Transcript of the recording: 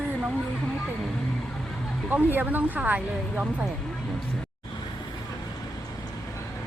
น้องยุ้ยเขาไม่เป็น กล้องเฮียไม่ต้องถ่ายเลยย้อนแสง ย้อนแสง